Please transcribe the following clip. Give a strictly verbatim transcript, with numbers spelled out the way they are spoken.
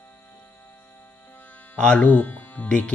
আলোক ডেকে।